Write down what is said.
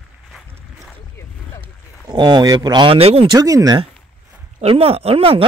예쁘다. 아, 내공 저기 있네. 얼마 안.